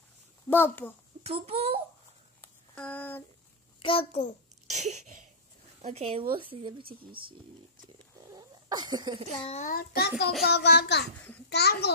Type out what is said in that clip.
Bobo. Poo poo? Gago. Okay, we'll see. Let me take you. Gago, go, go, go. Gago.